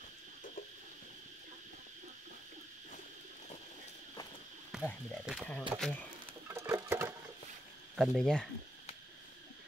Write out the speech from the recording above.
Đây, mình để cái thang này cân đây nhá.